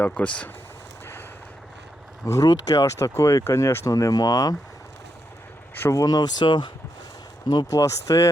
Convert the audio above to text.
Якось. Грудки аж такої, звісно, нема. Щоб воно все, ну, пласти.